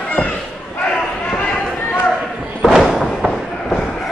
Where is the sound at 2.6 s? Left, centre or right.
Centre.